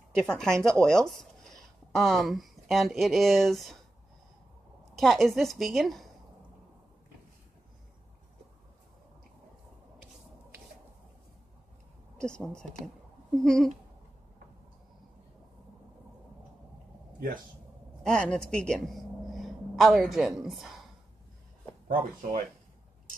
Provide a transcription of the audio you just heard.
Different kinds of oils. And it is, Kat, is this vegan? Just one second. Yes. And it's vegan. Allergens. Probably soy.